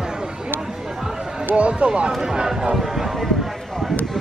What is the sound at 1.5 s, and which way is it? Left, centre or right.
Speech, right.